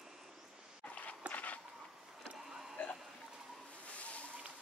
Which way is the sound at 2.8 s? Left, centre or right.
Left.